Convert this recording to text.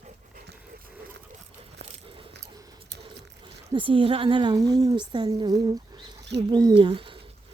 Nasira na lang. Yan yung style niya, yung bubong niya.